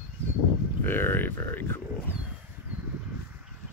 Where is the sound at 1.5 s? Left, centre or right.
Left.